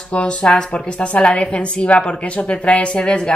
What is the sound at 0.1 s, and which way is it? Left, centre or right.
A woman's voice, left.